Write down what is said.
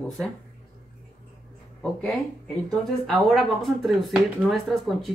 Puse. Ok, entonces ahora vamos a introducir nuestras conchitas.